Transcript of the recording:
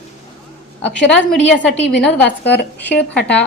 Akshraj मीडियासाठी Vinod वाचकर, Shilphata.